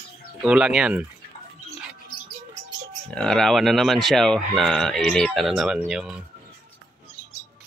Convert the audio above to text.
Kulang yan. Arawan na naman siya, oh. Nainitan na naman yung.